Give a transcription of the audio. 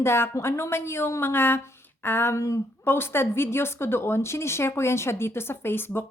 Kung ano man yung mga posted videos ko doon, sinishare ko yan siya dito sa Facebook.